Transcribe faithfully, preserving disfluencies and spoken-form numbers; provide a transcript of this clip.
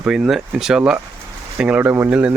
അപ്പോൾ ഇന്ന് ഇൻഷാല്ല നിങ്ങളുടെ മുന്നിൽ നിന്ന്.